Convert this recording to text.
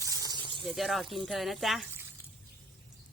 เดี๋ยวจะรอกินเธอนะจ๊ะ